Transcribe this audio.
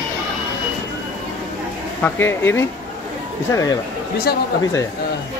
Pakai ini bisa nggak ya, Pak? Bisa, Pak. Oh, bisa ya?